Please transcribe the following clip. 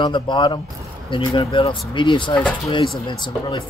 On the bottom, then you're going to build up some medium-sized twigs and then some really